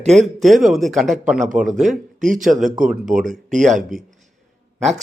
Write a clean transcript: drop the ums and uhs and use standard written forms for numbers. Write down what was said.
தேர்வை வந்து கண்டக்ட் பண்ண போகிறது teacher recruitment board, TRB.